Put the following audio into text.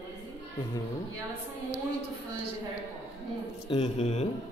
E elas são muito fãs de Harry Potter, muito. Uhum.